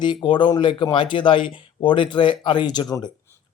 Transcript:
ഗോഡൌണിലേക്ക് മാറ്റിയതായി ഓഡിറ്ററെ അറിയിച്ചിട്ടുണ്ട്.